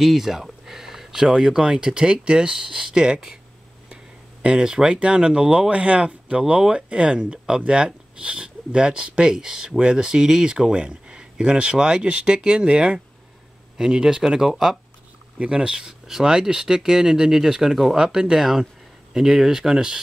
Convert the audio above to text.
CDs out. So you're going to take this stick, and it's right down on the lower half, the lower end of that space where the CDs go in. You're going to slide your stick in there, and you're just going to go up. You're going to slide your stick in, and then you're just going to go up and down, and you're just going to